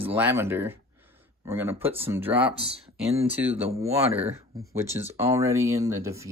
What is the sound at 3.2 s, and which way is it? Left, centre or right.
Speech, centre.